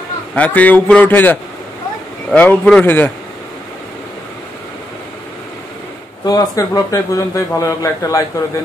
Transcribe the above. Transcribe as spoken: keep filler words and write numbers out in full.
হ্যাঁ তুই উপরে উঠে যা, উপরে উঠে যা। তো আজকের ব্লগটা এই পর্যন্তই। ভালো লাগলে একটা লাইক করে দিন।